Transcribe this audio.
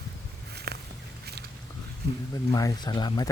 เป็นไม้สาราไม้